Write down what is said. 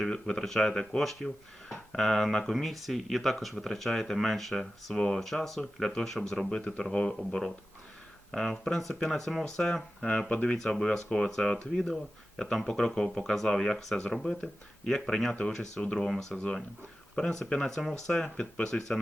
Витрачаєте коштів на комісії і також витрачаєте менше свого часу для того, щоб зробити торговий оборот. В принципі, на цьому все. Подивіться обов'язково це от відео. Я там покроково показав, як все зробити і як прийняти участь у другому сезоні. В принципі, на цьому все. Підписуйтесь.